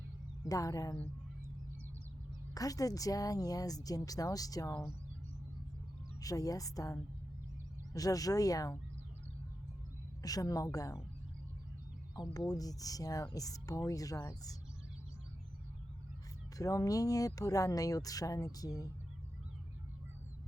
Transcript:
Darem. Każdy dzień jest wdzięcznością, że jestem, że żyję, że mogę obudzić się i spojrzeć w promienie porannej jutrzenki.